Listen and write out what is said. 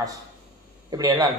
இப்படி எல்லாம்.